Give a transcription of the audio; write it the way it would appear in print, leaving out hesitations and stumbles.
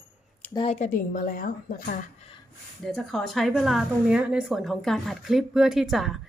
ได้กระดิ่งมาแล้วนะคะ เดี๋ยวจะขอใช้เวลาตรงนี้ในส่วนของการอัดคลิปเพื่อที่จะ